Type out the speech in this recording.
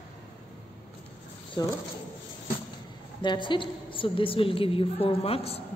So that's it. So this will give you 4 marks.